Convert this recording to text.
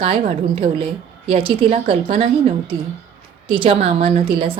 काय वाढून ठेवले याची तिला कल्पनाही नव्हती. तिच्या मामानं तिला.